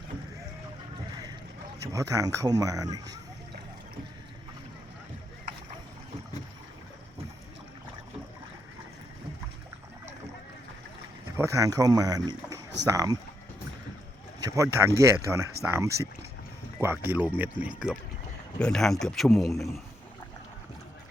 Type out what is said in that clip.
เฉพาะทางเข้ามานี่ เฉพาะทางเข้ามานี่ เฉพาะทางแยกเขานะ 30 กว่ากิโลเมตรนี่เกือบ เดินทางเกือบชั่วโมงหนึ่ง